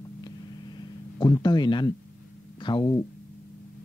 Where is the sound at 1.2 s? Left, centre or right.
Centre.